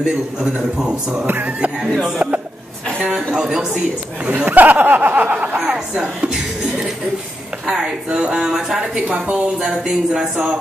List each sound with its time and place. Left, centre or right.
0.0 s a woman's voice: centre
1.2 s speech: right
1.8 s a woman's voice: centre
4.5 s speech: right
5.7 s a woman's voice: centre
9.7 s a woman's voice: centre
10.3 s speech: right